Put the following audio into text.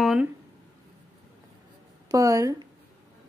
पर।